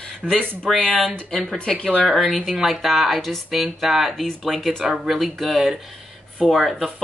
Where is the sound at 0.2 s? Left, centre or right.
Centre.